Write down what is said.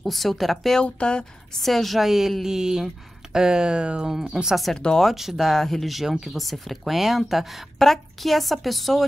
o seu terapeuta, seja ele um sacerdote da religião que você frequenta, para que essa pessoa